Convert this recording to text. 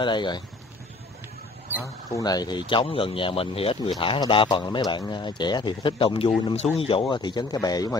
Ở đây rồi. Đó, khu này thì trống, gần nhà mình thì ít người thả, đa phần là mấy bạn trẻ thì thích đông vui nên xuống dưới chỗ thị trấn Cái Bè với mình.